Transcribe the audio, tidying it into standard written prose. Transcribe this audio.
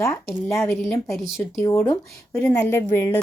എല്ലാവരിലും പരിശുദ്ധിയോടും ഒരു നല്ല.